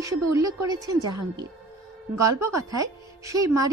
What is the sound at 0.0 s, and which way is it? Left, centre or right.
A woman's voice, centre.